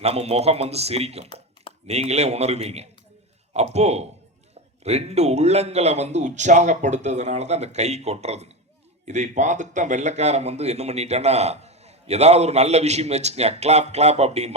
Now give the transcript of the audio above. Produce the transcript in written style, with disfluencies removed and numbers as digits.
நம்ம முகம் வந்து சிரிக்கும், நீங்களே உணர்வீங்க. அப்போ ரெண்டு உள்ளங்களை வந்து உற்சாகப்படுத்துறதுனால தான் அந்த கை கொட்டுறதுங்க. இதை பார்த்துட்டு தான் வெள்ளைக்காரன் வந்து என்ன பண்ணிட்டான்னா, ஏதாவது ஒரு நல்ல விஷயம் வச்சுக்கோங்க, கிளாப் கிளாப் அப்படின்னு.